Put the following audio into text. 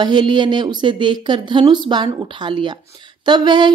बहेलिये ने उसे देखकर धनुष बाण उठा लिया। तब वह